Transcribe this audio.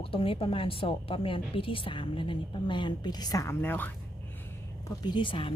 ตรงนี้ประมาณปีที่3แล้วนะนี่ประมาณปีที่3แล้ว พอปีที่3